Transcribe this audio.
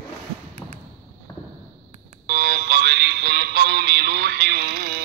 قبلكم قوم نوح.